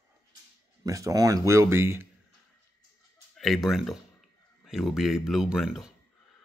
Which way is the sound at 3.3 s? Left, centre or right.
Centre.